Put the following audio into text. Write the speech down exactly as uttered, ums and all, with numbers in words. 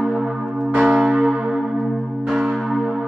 (no speech)